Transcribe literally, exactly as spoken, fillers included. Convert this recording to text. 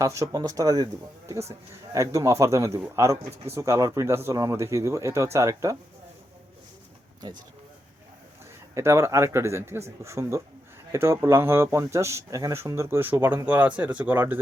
সাতশো পঞ্চাশ টাকা দিয়ে দিব, ঠিক আছে? একদম অফার দামে দিব। আরও কিছু কালার প্রিন্ট আছে, চলুন আমরা দেখিয়ে দিব। এটা হচ্ছে আরেকটা, এই যে এটা আবার আরেকটা ডিজাইন, ঠিক আছে? খুব সুন্দর। এটাও লং হবে পঞ্চাশ। এখানে সুন্দর করে শো বাটন করা আছে। এটা হচ্ছে গলার ডিজাইন।